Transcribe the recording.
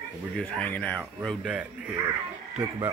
We're just hanging out. Rode that here. Took about